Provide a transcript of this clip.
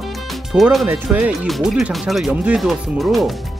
도어락은 애초에 이 모듈 장착을 염두에 두었으므로.